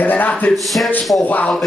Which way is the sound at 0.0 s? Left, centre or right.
Left.